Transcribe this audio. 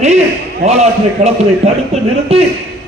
நீர் பாலாற்றை கலப்பதை தடுத்து நிறுத்தி.